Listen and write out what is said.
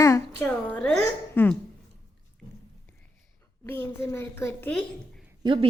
ചോറ്, ബീൻസ് മെഴുക്കുവരട്ടി. അയ്യോ.